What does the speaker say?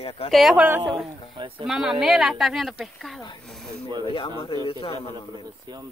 Que ya fueron a hacer. Mamá Mela está haciendo pescado. Ya vamos a regresar, mamá Mela.